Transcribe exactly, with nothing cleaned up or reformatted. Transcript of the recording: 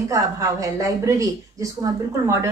का अभाव है। लाइब्रेरी जिसको मैं बिल्कुल मॉडर्न।